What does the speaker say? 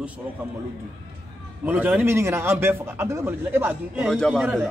Sɔrɔ ka malo dun. Malo jalani min kana an bɛɛ faga, an bɛɛ bɛ malo jalan, e b'a dun. Kɔnɔja b'an bɛɛ la.